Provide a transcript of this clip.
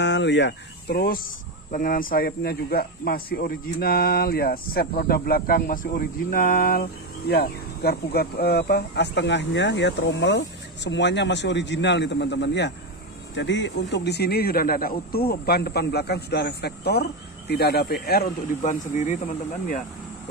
ya. Terus lengan sayapnya juga masih original ya, set roda belakang masih original ya, garpu-garpu as tengahnya ya, trommel semuanya masih original nih teman-teman ya. Jadi untuk di sini sudah tidak ada utuh, ban depan belakang sudah reflektor, tidak ada PR untuk di ban sendiri teman-teman ya.